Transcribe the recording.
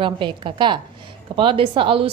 PKK. Kepala Desa Alus.